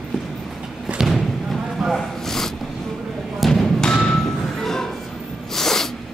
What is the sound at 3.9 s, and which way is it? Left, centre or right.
Music, left.